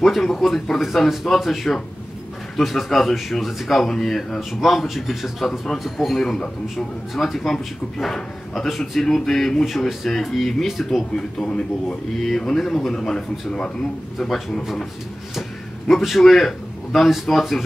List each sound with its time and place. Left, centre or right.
0.0 s speech: centre
4.4 s speech: centre
6.2 s speech: centre
7.2 s speech: centre
9.7 s speech: centre
11.4 s speech: left
12.2 s speech: centre
15.9 s a man's voice: centre